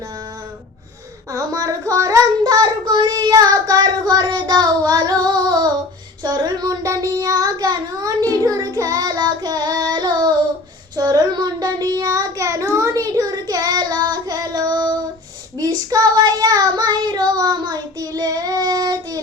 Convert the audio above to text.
না। আমার ঘর আন্ধার করিয়া কার ঘরে দাও আলো, সরল মনটা নিয়া কেন নিঠুর খেলা খেলো, সরল মনটা নিয়া কেন নিঠুর খেলা খেলো, বিষ খাওয়াইয়া মাইরো আমায় তিলে।